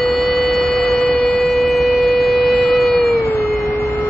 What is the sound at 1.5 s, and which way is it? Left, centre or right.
Siren, centre.